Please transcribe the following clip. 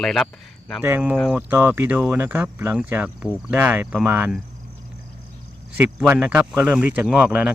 รายรับน้ำแตงโมตอร์ปิโดนะครับ หลังจากปลูกได้ประมาณ 10 วันนะครับ ก็เริ่มที่จะงอกแล้วนะ